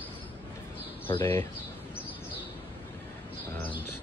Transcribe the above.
Per day. And